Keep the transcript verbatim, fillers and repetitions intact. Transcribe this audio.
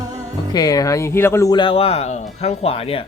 โอเคนะฮะอย่างที่เราก็รู้แล้วว่าเออข้างขวาเนี่ย